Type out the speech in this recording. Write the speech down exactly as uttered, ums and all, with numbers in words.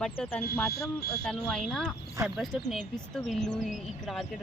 But తనకి మాత్రం తను అయినా step by step నేర్పిస్తూ వీళ్ళు ఇక్కడ ఆర్కే.